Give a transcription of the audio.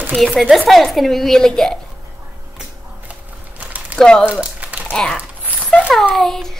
So this time it's going to be really good. Go outside.